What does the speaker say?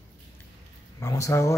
Vamos ahora.